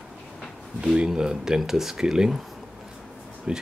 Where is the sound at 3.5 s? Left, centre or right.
Centre.